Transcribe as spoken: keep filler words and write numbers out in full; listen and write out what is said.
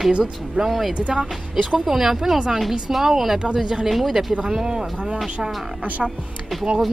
Les autres sont blancs, et cetera. Et je trouve qu'on est un peu dans un glissement où on a peur de dire les mots et d'appeler vraiment, vraiment un chat un chat. Et pour en revenir